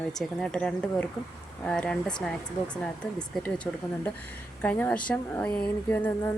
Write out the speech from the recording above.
വെച്ചേക്കുന്നത് കേട്ടോ. രണ്ട് പേർക്കും രണ്ട് സ്നാക്സ് ബോക്സിനകത്ത് ബിസ്ക്കറ്റ് വെച്ച് കൊടുക്കുന്നുണ്ട്. കഴിഞ്ഞ വർഷം എനിക്ക് തോന്നുന്നു.